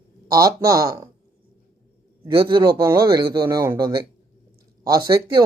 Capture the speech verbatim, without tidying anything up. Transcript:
ఆత్మ జ్యోతి రూపంలో వెలుగుతూనే ఉంటుంది. ఆ శక్తి.